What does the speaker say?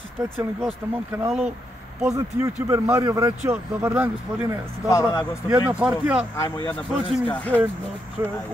Specijalni gost na mom kanalu, poznati youtuber Mario Vrećo. Dobar dan, gospodine. Hvala na gostoprimstvu. Jedna partija. Ajmo, jedna brzinska.